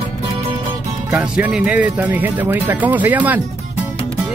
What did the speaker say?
Canción inédita, mi gente bonita. ¿Cómo se llaman?